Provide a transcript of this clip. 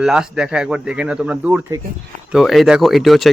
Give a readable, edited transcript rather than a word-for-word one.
Last দেখা একবার দেখে নাও তোমরা দূর থেকে। তো এই দেখো, এটি হচ্ছে।